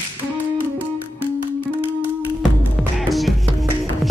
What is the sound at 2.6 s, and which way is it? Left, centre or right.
Music, centre.